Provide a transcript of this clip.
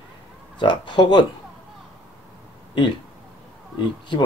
자, 폭은 1, 이 기본.